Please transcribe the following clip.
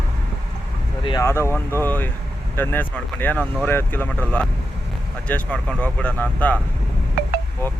ಸರಿ, ಯಾವುದೋ ಒಂದು 10 ಇಯರ್ಸ್ ಮಾಡ್ಕೊಂಡು ಏನೋ ಒಂದು 150 ಕಿಲೋಮೀಟ್ರ್ ಅಲ್ವಾ, ಅಡ್ಜಸ್ಟ್ ಮಾಡ್ಕೊಂಡು ಹೋಗ್ಬಿಡೋಣ ಅಂತ ಹೋಗ್ತಾ.